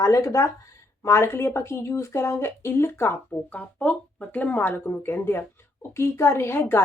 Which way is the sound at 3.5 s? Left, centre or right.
Left.